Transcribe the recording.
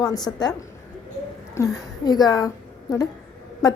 ಅನಿಸುತ್ತೆ. ಈಗ ನೋಡಿ. ಮತ್ತು.